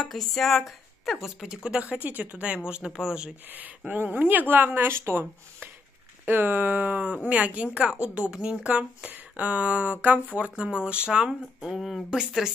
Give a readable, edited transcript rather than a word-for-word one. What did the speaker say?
И сяк. Да, господи, куда хотите, туда и можно положить. Мне главное, что мягенько, удобненько, комфортно малышам, быстро.